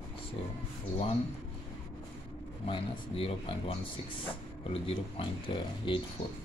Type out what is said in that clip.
So 1 minus 0.16 equal to 0.84.